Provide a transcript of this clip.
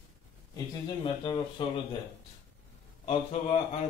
It is a matter of sorrow that, অথবা।